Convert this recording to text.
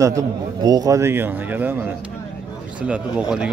Boqadigan akalar mana. Tirsillatib boqadigan.